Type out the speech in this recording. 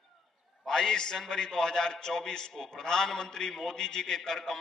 22 जनवरी 2024 को प्रधानमंत्री मोदी जी के कर।